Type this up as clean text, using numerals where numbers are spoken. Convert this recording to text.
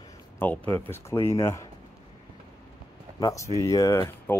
All-purpose cleaner. That's the